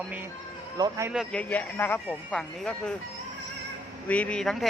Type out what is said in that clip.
มีรถให้เลือกเยอะแยะนะครับผมฝั่งนี้ก็คือ VP ทั้งแถ